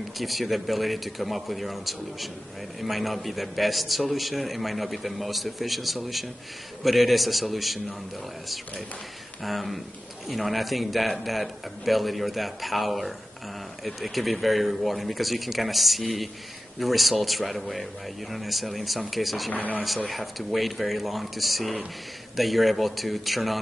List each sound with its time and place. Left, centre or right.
0.2 s a man's voice: centre
9.4 s a man's voice: centre
19.5 s speech: left
20.1 s a man's voice: centre